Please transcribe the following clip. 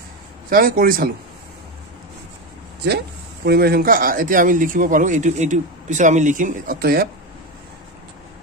আমি কৰি চালোঁ যে পৰিমেয় সংখ্যা। এতিয়া আমি লিখিব পাৰোঁ এইটো পিছত আমি লিখিম। অতএব।